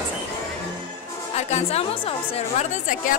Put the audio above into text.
Alcanzamos a observar desde aquí.